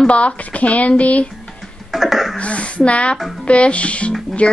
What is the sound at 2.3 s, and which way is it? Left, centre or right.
Speech, left.